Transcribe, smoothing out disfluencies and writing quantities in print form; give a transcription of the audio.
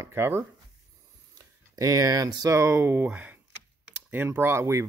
Cover. And so we